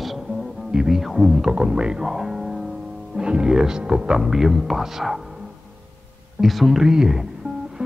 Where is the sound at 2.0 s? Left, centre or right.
Centre.